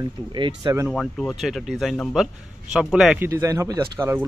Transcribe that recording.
8712 হচ্ছে এটা design number. সবগুলো একই ডিজাইন হবে, জাস্ট কালারগুলো।